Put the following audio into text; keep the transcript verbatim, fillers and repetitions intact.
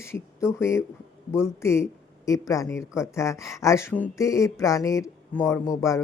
সিক্ত হয়ে বলতে এ প্রাণের কথা, আর শুনতে এ প্রাণের মর্মবারতা।